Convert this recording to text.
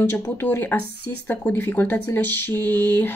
Începuturi asistă cu dificultățile și